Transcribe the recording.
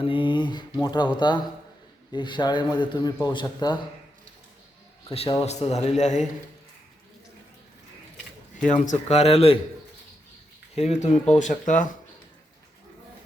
आणि मोठा होता. हे शाळेमध्ये तुम्ही पाहू शकता कशी अवस्था झालेली आहे. हे आमचं कार्यालय, हे बी तुम्ही पाहू शकता.